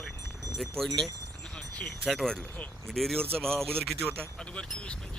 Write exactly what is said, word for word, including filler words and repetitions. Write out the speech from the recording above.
एक पॉईंटने फॅट वाढलं. हो. मग डेअरीवरचा भाव अगोदर किती होता? अगोदर चोवीस पंचवीस.